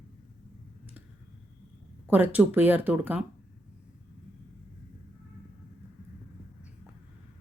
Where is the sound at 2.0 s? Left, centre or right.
Centre.